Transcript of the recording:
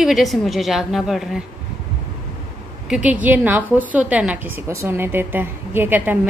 वजह से मुझे जागना पड़ रहा है, क्योंकि ये ना खुद सोता है ना किसी को सोने देता है। ये कहता है।